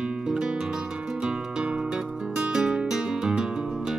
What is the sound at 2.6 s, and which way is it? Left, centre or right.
Guitar, right.